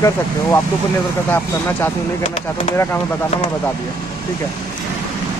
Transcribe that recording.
कर सकते हो, वो आपके ऊपर निर्भर करता है आप करना चाहते हो नहीं करना चाहते हो। मेरा काम है बताना, मैं बता दिया, ठीक है।